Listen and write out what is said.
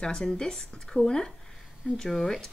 Start in this corner and draw it